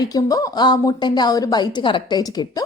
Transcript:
കഴിക്കുമ്പോൾ ആ മുട്ടന്റെ ആ ഒരു ബൈറ്റ് കറക്റ്റായിട്ട് കിട്ടും.